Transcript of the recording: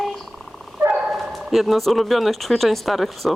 Jedno z ulubionych ćwiczeń starych psów.